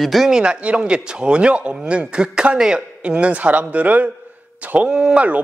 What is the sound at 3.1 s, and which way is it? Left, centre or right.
A man's voice, right.